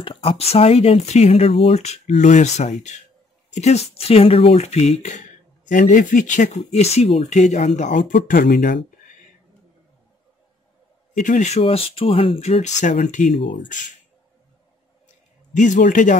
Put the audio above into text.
Upside and 300 volt lower side. It is 300 volt peak, and if we check AC voltage on the output terminal, it will show us 217 volts. These voltages